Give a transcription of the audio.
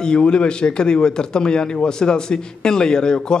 Iyo weliba sheekadii way tartamayaan iyo waa sidaasi in la yareeyo koox.